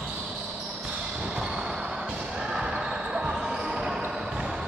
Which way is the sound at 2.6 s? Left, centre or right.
Centre.